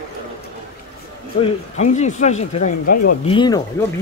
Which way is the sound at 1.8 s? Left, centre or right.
Left.